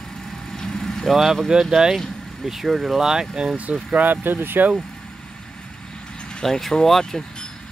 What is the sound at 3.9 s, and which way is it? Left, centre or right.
Speech, right.